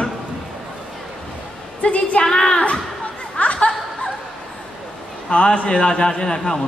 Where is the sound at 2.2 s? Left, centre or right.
Left.